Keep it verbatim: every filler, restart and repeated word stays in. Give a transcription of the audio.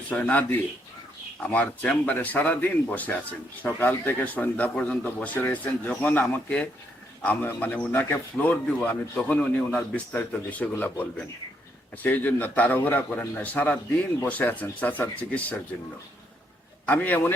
পরিচয় না দিয়ে আমার চেম্বারে সারাদিন বসে আছেন, সকাল থেকে সন্ধ্যা পর্যন্ত বসে রয়েছেন। যখন আমাকে মানে ওনাকে ফ্লোর দিব আমি, তখন উনি ওনার বিস্তারিত বিষয়গুলো বলবেন। সেই জন্য তাড়াহুড়া করেন না, সারাদিন বসে আছেন চাচার চিকিৎসার জন্য। আমি এমন।